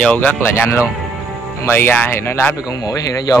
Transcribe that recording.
Vô rất là nhanh luôn. Nó bay ra thì nó đáp với con muỗi thì nó vô.